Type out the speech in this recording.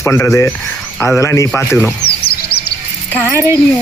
பண்ணுறது அதெல்லாம் நீ பார்த்துக்கணும். காரே நீ.